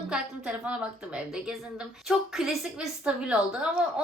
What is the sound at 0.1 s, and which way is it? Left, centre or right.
A woman's voice, centre.